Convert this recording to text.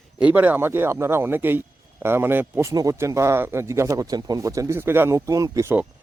এইবারে আমাকে আপনারা অনেকেই মানে প্রশ্ন করছেন বা জিজ্ঞাসা করছেন, ফোন করছেন, বিশেষ করে যারা নতুন কৃষক।